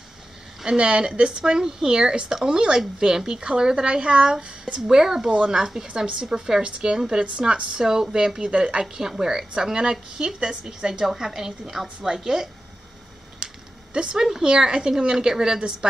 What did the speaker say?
And then this one here is the only like vampy color that I have. It's wearable enough because I'm super fair skinned, but it's not so vampy that I can't wear it. So I'm going to keep this because I don't have anything else like it. This one here, I think I'm going to get rid of this.